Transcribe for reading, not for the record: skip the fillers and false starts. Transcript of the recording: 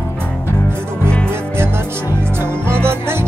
Hear the wind within the trees telling Mother Nature.